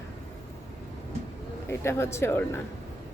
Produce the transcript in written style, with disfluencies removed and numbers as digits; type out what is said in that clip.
এটা হচ্ছে ওড়না।